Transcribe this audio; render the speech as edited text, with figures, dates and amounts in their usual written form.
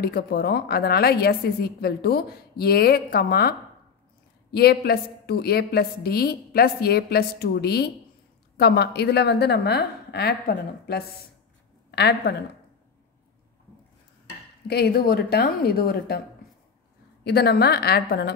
கண்டுபிடிக்க போகிறோம். அதனால் S is equal to A comma A plus 2 A plus D plus A plus 2D comma இதில் வந்து நம்ம ஆட் பண்ணணும், ப்ளஸ் ஆட் பண்ணணும். ஓகே, இது ஒரு டேர்ம், இது ஒரு டேர்ம், இதை நம்ம ஆட் பண்ணணும்.